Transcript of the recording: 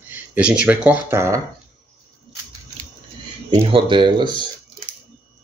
E a gente vai cortar em rodelas.